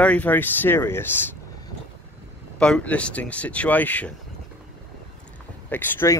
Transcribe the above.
Very, very serious boat listing situation. Extremely.